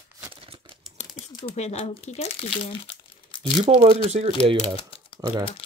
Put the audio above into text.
This is Willow Okie dokie Dan. Did you pull both your secret? Yeah, you have. Okay.